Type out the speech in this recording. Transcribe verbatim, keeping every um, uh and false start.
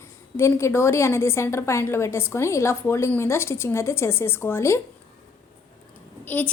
దీనికి డోరీ అనేది సెంటర్ పాయింట్లో పెట్టేసుకొని ఇలా ఫోల్డింగ్ మీద స్టిచ్చింగ్ అయితే చేసేసుకోవాలి. ఈ.